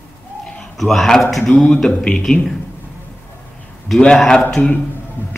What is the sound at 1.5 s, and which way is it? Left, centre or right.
Speech, left.